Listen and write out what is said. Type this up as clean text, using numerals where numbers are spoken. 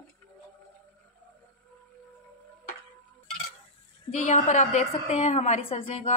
जी यहाँ पर आप देख सकते हैं हमारी सब्जियों का।